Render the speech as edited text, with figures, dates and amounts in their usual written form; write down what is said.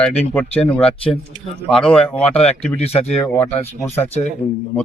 Riding করছেন, উড়াচ্ছেন। আরও water activities আছে, ওয়াটার স্পোর্টস আছে।